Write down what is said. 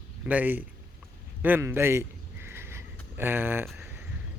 ได้เงินได้